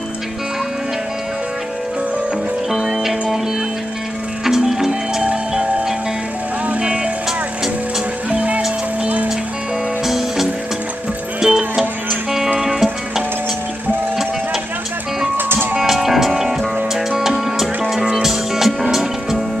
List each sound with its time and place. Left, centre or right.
2.7 s music: centre
4.5 s music: centre
8.3 s music: right
10.0 s music: centre
15.3 s music: right
15.9 s music: centre